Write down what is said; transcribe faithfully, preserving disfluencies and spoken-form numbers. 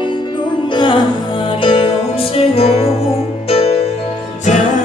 Nunga diosego.